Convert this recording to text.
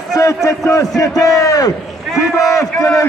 Cette société qui m'offre le